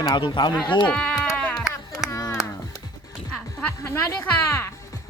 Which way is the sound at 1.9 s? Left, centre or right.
Left.